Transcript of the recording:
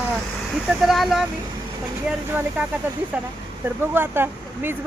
इथं तर आलो आम्ही, पण गॅरेजवाले काका तर दिसाना. तर बघू आता मीच.